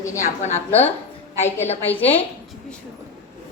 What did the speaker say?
आपण आपलं काय केलं पाहिजे?